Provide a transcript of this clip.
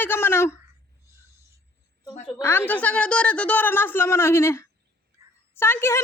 का म्हणाव? आमचं सगळं दोऱ्याचा दोरा नासला म्हणाव हिने. सांग की.